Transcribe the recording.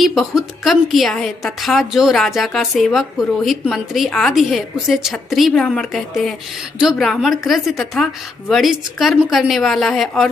बहुत कम किया है तथा जो राजा का सेवक, पुरोहित, मंत्री आदि है उसे क्षत्रिय ब्राह्मण कहते हैं। जो ब्राह्मण कृषि तथा वणिज कर्म करने वाला है और